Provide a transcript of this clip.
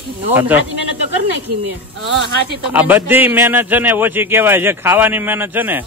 હાચી મહેનત તો કરી નાખી મેં. હા, હાચી તો. આ બધી મહેનત છે ને ઓછી કહેવાય છે, ખાવાની મહેનત છે ને.